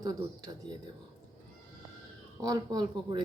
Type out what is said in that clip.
তো দুধটা দিয়ে দেব, অল্প অল্প করে।